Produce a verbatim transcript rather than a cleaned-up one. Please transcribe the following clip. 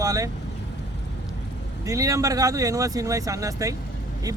Delhi number కాదు, NOC invoice అన్నీ వస్తాయి. ఈ.